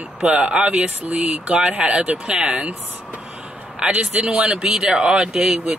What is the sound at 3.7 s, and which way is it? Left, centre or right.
A man's voice, right.